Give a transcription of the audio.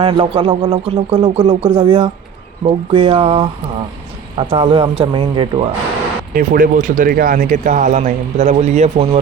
लवकर लवकर लवकर लवकर लवकर लवकर जाऊया, बघूया. हां, आता आलो आहे आमच्या मेन गेटवर. मी पुढे पोचलो तरी काय अनिकेत का आला नाही. त्याला बोलली ये फोनवर.